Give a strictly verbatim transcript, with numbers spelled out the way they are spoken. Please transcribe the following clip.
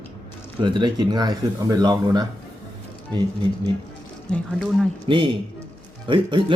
เผื่อจะได้กินง่ายขึ้นเอาไปลองดูนะ นี่นี่นี่ ไหนขอดูหน่อย นี่ เฮ้ยเฮ้ย